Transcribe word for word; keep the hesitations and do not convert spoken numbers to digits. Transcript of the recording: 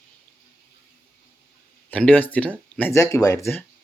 थंडी वाजते ना? नाही, जा की बाहेर जा.